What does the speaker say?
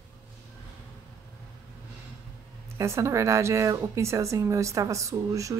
Essa, na verdade, o pincelzinho meu estava sujo.